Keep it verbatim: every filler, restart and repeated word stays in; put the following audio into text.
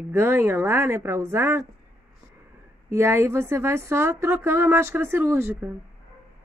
Ganha lá, né, pra usar. E aí você vai só trocando a máscara cirúrgica.